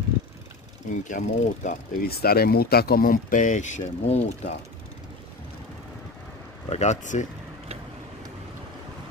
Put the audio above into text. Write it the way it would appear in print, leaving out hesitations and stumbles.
Minchia, muta, devi stare muta come un pesce, muta. Ragazzi.